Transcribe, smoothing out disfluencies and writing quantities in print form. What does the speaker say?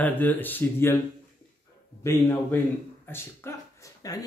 هذا الشيء ديال بيننا وبين اشقاء يعني.